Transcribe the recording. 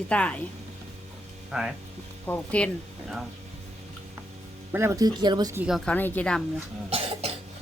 ตาย หาย พอบอกเทน เอา มันแล้วมาถือเกียร์แล้วบ่สกีกับเขาในเจดำเลย อืม